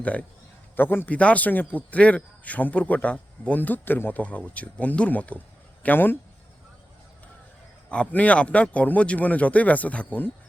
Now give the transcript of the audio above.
দেয়, তখন পিতার সঙ্গে পুত্রের সম্পর্কটা বন্ধুত্বের মতো হওয়া উচিত, বন্ধুর মতো। কেমন? আপনি আপনার কর্মজীবনে যতই ব্যস্ত থাকুন,